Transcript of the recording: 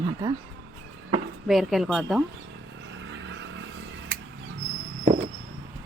అన్నమాట. బీరకాయలు కోద్దాం.